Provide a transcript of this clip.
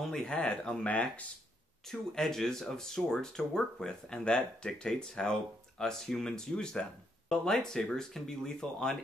Only had a max 2 edges of swords to work with, and that dictates how us humans use them. But lightsabers can be lethal on